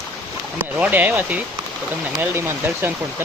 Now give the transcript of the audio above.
અમે રોડે આવ્યા છીએ તો તમને મેલડીમાં દર્શન પણ.